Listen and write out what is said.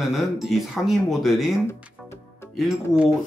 이 상위 모델인 195